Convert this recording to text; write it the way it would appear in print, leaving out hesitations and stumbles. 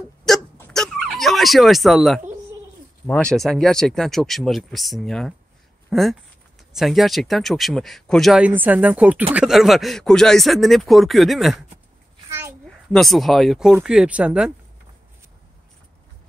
Tıp tıp. Yavaş yavaş salla. Maşa sen gerçekten çok şımarıkmışsın ya. He? Sen gerçekten çok şımarık. Koca ayının senden korktuğu kadar var. Koca ayı senden hep korkuyor değil mi? Hayır. Nasıl hayır? Korkuyor hep senden.